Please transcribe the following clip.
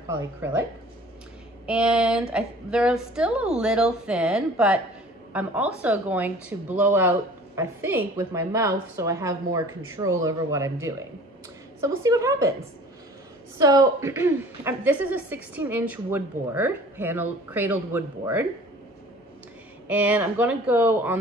Polycrylic. And they're still a little thin, but I'm also going to blow out, I think, with my mouth so I have more control over what I'm doing. So we'll see what happens. So this is a 16-inch wood board, panel cradled wood board. And I'm gonna go on